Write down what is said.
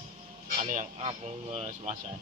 Ani yang ap mas.